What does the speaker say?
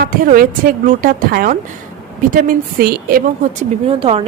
সাথে রয়েছে glutathione, vitamin C এবং হচ্ছে বিভিন্ন ধরনের।